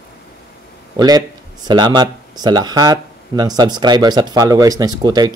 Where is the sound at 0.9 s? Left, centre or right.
Centre.